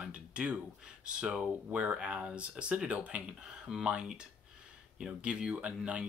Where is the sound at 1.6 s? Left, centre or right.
Right.